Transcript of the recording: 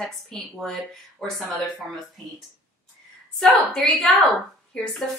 Paint wood or some other form of paint. So there you go. Here's the